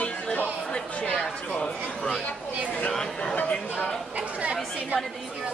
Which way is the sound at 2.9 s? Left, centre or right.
Centre.